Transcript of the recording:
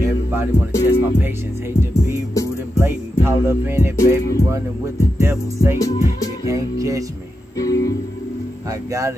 Everybody wanna test my patience, hate to be rude and blatant. Caught up in it, baby, running with the devil, Satan. You can't catch me. I got